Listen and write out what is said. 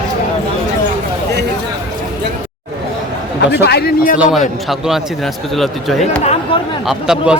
দর্শক আসসালামু আলাইকুম, স্বাগত জানাচ্ছি দিনাজপুর জেলার ঐতিহ্যবাহী আফতাবগঞ্জ।